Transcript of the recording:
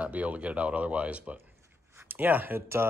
Not be able to get it out otherwise, but yeah, it